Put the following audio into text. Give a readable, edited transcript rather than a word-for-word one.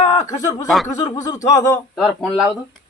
ખસુર ફુસુર ખસુર ફુસુર થો છો. તમારો ફોન લાવો તો.